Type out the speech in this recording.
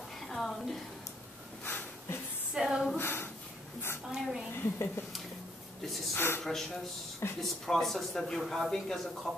Pound. It's so inspiring. This is so precious. This process that you're having as a couple.